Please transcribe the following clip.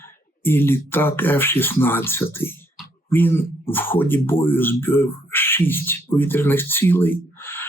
і літак F-16. Він в ході бою збив 6 повітряних цілей.